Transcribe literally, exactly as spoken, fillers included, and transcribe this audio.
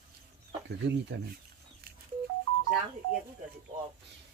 ก็คือมีเท่านั้น สามสิบเอ็ดมันก็สิออก